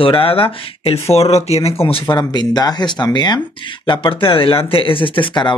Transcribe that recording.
Dorada. El forro tiene como si fueran vendajes también. La parte de adelante es este escarabajo.